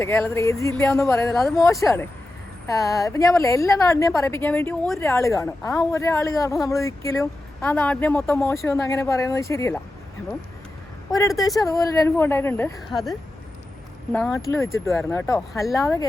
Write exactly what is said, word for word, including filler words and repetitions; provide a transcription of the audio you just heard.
കേരളത്തിൽ ഏത് ജില്ലയാണെന്ന് പറയുന്നില്ല, അത് മോശമാണ്. ഇപ്പം ഞാൻ പറഞ്ഞില്ലേ, എല്ലാ നാടിനെയും പറയിപ്പിക്കാൻ വേണ്ടി ഒരാൾ കാണും. ആ ഒരാൾ കാരണം നമ്മൾ ഒരിക്കലും ആ നാടിനെ മൊത്തം മോശമെന്ന് അങ്ങനെ പറയുന്നത് ശരിയല്ല. അപ്പം ഒരിടത്ത് വെച്ച് അതുപോലൊരു അനുഭവം ഉണ്ടായിട്ടുണ്ട്. അത് നാട്ടിൽ വെച്ചിട്ടുമായിരുന്നു കേട്ടോ, അല്ലാതെ.